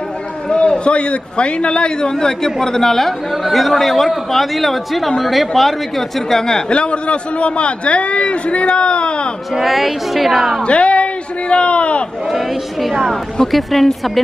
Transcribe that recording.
So இது ஃபைனலாக இது வந்து வைக்க போகிறதுனால இதனுடைய ஒர்க் பாதியில் வச்சு நம்மளுடைய பார்வைக்கு வச்சிருக்காங்க. எல்லாம் ஒரு தடவை சொல்லுவோமா? ஜெய் ஸ்ரீராம், ஜெய் ஸ்ரீராம், ஜெய் ஸ்ரீராம், ஜெய் ஸ்ரீராம். ஓகே ஃப்ரெண்ட்ஸ், அப்படியே.